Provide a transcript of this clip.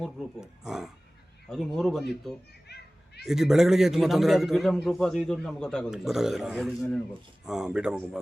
ಮೂರು ಗ್ರೂಪು. ಅದು ಮೂರು ಬಂದಿತ್ತು. ಇದು ಬೆಳೆಗಳಿಗೆ ತುಂಬ ತೊಂದರೆ. ನಮಗೆ ಅದು ಬೀಟಮ್ ಗ್ರೂಪ್ ಅದು ಇದು ನಮ್ಗೆ ಗೊತ್ತಾಗೋದಿಲ್ಲ. ಗೊತ್ತಾಗೋದಿಲ್ಲ. ಹೇಳಿದ ಮೇಲೆ ಗೊತ್ತು. ಹಾಂ, ಬೀಟಮ್ಮ.